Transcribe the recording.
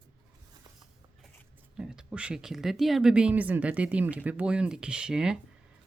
Evet, bu şekilde. Diğer bebeğimizin de dediğim gibi boyun dikişi.